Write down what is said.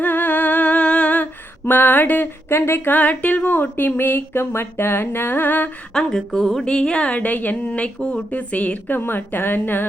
மாடு கன்றை காட்டில் ஓட்டி மேய்க்க மாட்டானா? அங்கு கூடியாட என்னை கூட்டு சேர்க்க மாட்டானா?